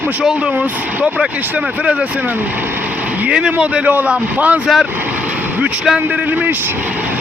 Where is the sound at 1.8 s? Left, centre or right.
Centre.